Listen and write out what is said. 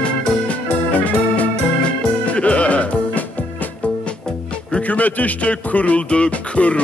Hükümet işte kuruldu, kuruldu.